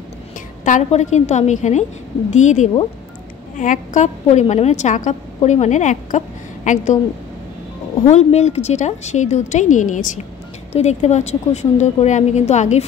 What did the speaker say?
তারপরে কিন্তু আমি এখানে দিয়ে দেব 1 কাপ পরিমাণে, মানে চা কাপ পরিমাণের 1 কাপ একদম হোল মিল্ক যেটা, সেই দুধটাই নিয়ে নিয়েছি। তো দেখতে পাচ্ছ খুব সুন্দর করে আমি কিন্তু আগে।